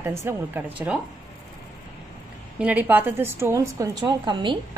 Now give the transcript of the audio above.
பேட்டர்ன்ஸில் உங்களுக்கு கிடச்சிரும். முன்னாடி பார்த்தது ஸ்டோன்ஸ் கொஞ்சம் கம்மி.